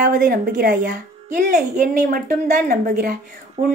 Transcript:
நம்புகிறாயா? இல்லை, என்னை மட்டும்தான் நம்புகிறாய். உன்